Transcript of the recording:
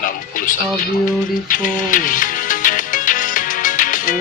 How beautiful.